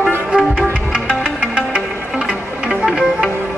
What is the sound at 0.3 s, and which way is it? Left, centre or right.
Music, centre.